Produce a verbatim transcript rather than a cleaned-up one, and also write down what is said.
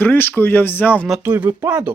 Кришкою я взяв на той випадок,